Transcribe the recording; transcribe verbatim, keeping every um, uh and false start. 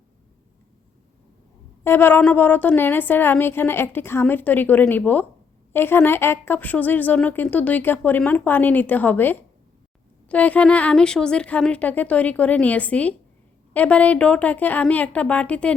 এবার অনবরত নেড়ে চেড়ে আমি এখানে একটি খামির তৈরি করে নিব। এখানে এক কাপ সুজির জন্য কিন্তু দুই কাপ পরিমাণ পানি নিতে হবে। তো এখানে আমি সুজির খামিরটাকে তৈরি করে নিয়েছি। এবার এই ডোটাকে আমি একটা বাটিতে